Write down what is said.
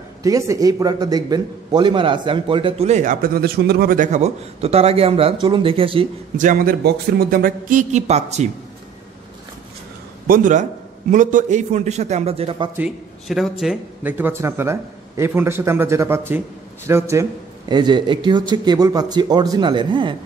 ঠিক আছে? এই প্রোডাক্টটা দেখবেন পলিমার আছে, আমি পলিটা তুলে আপনাদের মধ্যে সুন্দরভাবে দেখাবো। তো তার আগে আমরা চলুন দেখে আসি যে আমাদের বক্সের মধ্যে আমরা কি কি পাচ্ছি। বন্ধুরা, মূলত এই ফোনটির সাথে আমরা যেটা পাচ্ছি সেটা হচ্ছে, দেখতে পাচ্ছেন আপনারা, এই ফোনটার সাথে আমরা যেটা পাচ্ছি সেটা হচ্ছে এই যে একটি হচ্ছে কেবল পাচ্ছি অরিজিনালের, হ্যাঁ।